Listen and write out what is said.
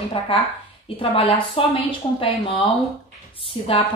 Vir pra cá e trabalhar somente com pé e mão, se dá.